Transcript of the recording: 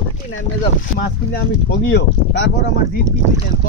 মাছ কিনে আমি ঠগিও, তারপর আমার জিত কি।